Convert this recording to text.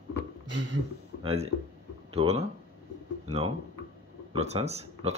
Vas-y. Tourne. Non. L'autre sens. L'autre.